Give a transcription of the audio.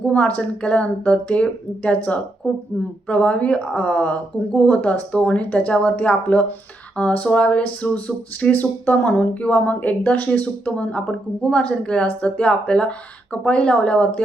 कुंकुमार्चन केल्यानंतर ते त्याचं खूप प्रभावी कुंकू होत असतो आणि त्याच्यावरती आपलं 16 वेळेस श्रीसुक्त म्हणून किंवा मग एकदा श्रीसुक्त म्हणून आपण कुंकुमार्चन केलेलं असतं, ते आपल्याला कपाळी लावल्यावरती.